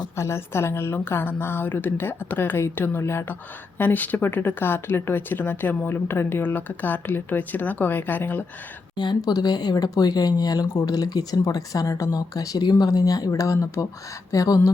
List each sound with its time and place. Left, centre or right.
0.2 s a woman's voice: left
3.8 s speech: left
9.0 s speech: left
12.8 s speech: left